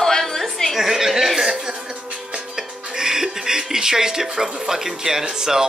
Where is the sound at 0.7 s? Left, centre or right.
Centre.